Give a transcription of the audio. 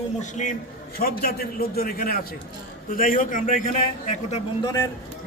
মুসলিম সব জাতির লোকজন এখানে আছে। তো যাই হোক, আমরা এখানে একতা বন্ধনের।